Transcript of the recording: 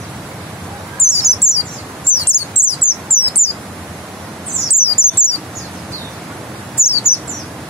(no speech)